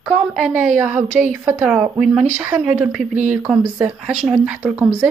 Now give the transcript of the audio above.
Comme انايا هاو جاي فترة وين مانيش راح نعود ن publier لكم بزاف، ما حاش نعود نحط لكم بزاف.